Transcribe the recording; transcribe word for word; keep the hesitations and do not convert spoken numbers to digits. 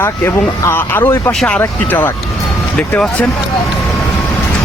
এবং আ- আরও ওই পাশে আরেকটি ট্রাক দেখতে পাচ্ছেন।